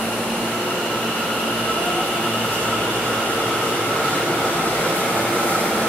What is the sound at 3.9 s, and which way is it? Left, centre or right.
Train, centre.